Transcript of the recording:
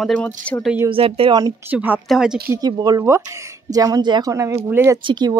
আমাদের মধ্যে ছোট ইউজারদের অনেক কিছু ভাবতে হয় যে কী কী বলবো, যেমন যে এখন আমি ভুলে যাচ্ছি কী।